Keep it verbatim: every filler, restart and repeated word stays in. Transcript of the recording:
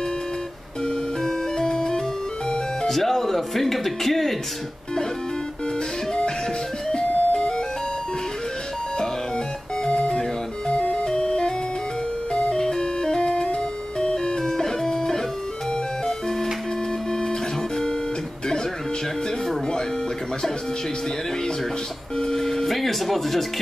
Zelda, think of the kids! Um, hang on. I don't think, is there an objective or what? Like, am I supposed to chase the enemies or just... I think you're supposed to just kill.